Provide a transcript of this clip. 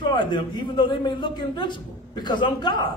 them, even though they may look invincible, because I'm God.